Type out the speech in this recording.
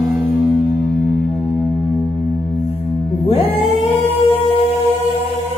Way.